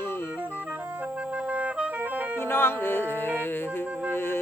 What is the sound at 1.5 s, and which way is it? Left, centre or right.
Music, right.